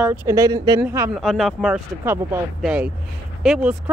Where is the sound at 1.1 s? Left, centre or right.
Centre.